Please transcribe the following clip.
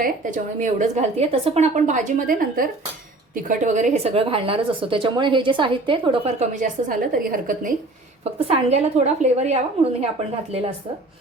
आहे, त्याच्यामुळे मी एवढंच घालते. तसं पण आपण भाजीमध्ये नंतर तिखट वगैरे हे सगळं घालणारच असतो, त्याच्यामुळे हे जे साहित्य आहे थोडंफार कमी जास्त झालं तरी हरकत नाही. फक्त सांडग्याला थोडा फ्लेवर यावा म्हणून हे आपण घातलेलं असतं.